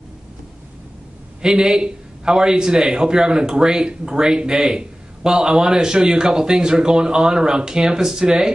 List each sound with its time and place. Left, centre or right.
1.4 s a man's voice: centre